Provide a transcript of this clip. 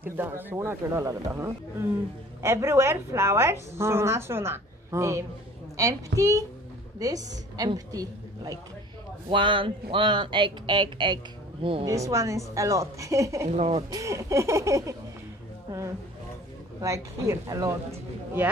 کداں سوہنا کیہڑا لگدا؟ ہاں۔ Everywhere flowers, سوہنا سوہنا۔ Empty, this empty, like one, one, egg, egg, egg. This one is a lot. Lot. Like here, a lot. Yeah.